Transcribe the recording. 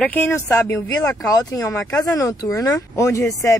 Pra quem não sabe, o Villa Country é uma casa noturna onde recebe